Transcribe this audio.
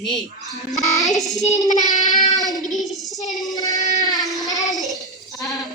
మనిషినా గిషినా అన్నది.